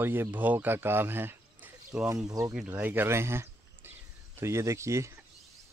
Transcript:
और ये भौ का काम है, तो हम भौ की ढलाई कर रहे हैं। तो ये देखिए।